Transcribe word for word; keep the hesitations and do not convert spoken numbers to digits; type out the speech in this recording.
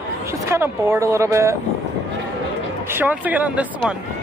She's kind of bored a little bit. She wants to get on this one.